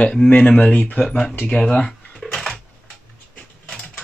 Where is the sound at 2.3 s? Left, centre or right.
Centre.